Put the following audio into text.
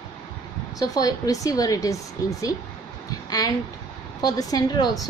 So for receiver it is easy, and for the sender also.